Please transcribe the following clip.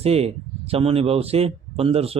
છે. સામાન્ય ભાવ છે 1500.